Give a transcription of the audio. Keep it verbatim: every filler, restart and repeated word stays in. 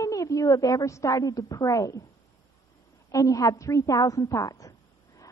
Many of you have ever started to pray and you had three thousand thoughts?